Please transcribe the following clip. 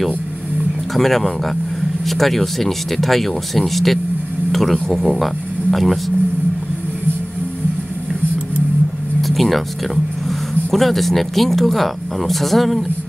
カメラマンが光を背にして、太陽を背にして撮る方法があります。次なんですけど、これはですね、ピントがさざ